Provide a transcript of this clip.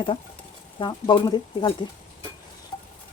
आता या बाउलमध्ये ते घालते.